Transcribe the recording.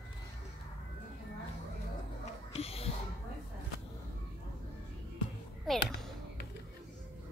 Miren.